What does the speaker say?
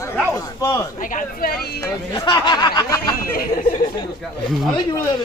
That was fun. I got sweaty. I think you really have.